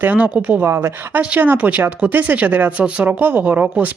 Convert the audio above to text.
Купували. А ще на початку 1940 року з